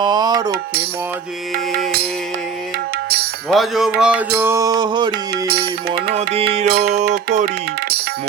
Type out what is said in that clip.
নরকে মজে। ভজ ভজ হরি মন ধীর করি।